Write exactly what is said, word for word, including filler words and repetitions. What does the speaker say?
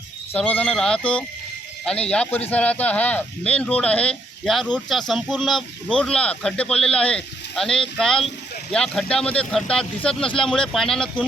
सर्वजण राहतो आणि या परिसराचा हा मेन रोड आहे. या रोडच्या संपूर्ण रोडला खड्डे पडलेले आहेत आणि काल या खड्ड्यामध्ये खड्डा दिसत नसल्यामुळे पाण्यानं तुंब.